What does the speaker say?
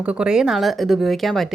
നമുക്ക് കുറേ നാൾ ഇത് ഉപയോഗിക്കാൻ പറ്റും.